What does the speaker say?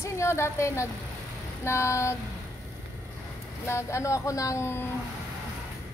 Nyo dati nag ano ako ng